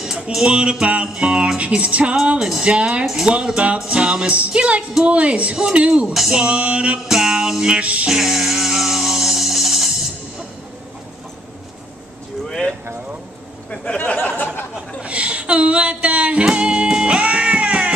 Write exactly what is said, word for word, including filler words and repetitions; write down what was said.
What about Mark? He's tall and dark. What about Thomas? He likes boys. Who knew? What about Michelle? Do it. What the hell?